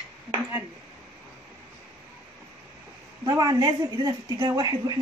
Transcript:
ونقلب. طبعا لازم ايدينا في اتجاه واحد وإحنا.